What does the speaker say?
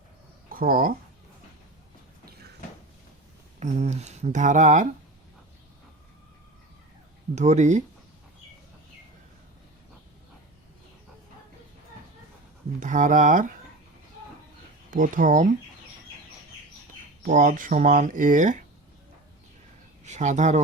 খ, ধারার ধরি ধারার প্রথম পদ সমান এ, সাধারণ।